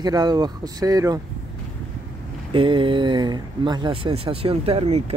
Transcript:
Grado bajo cero, más la sensación térmica.